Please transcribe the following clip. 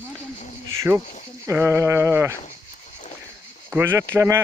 Şu gözetleme.